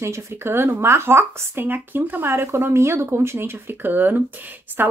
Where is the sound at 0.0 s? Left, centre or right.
Right.